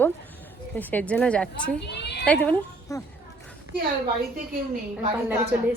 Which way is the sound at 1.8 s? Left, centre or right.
Left.